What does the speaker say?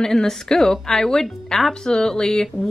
In the scoop. I would absolutely